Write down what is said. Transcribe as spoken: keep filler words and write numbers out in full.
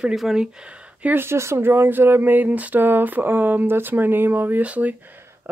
Pretty funny. Here's just some drawings that I made and stuff. Um, that's my name, obviously.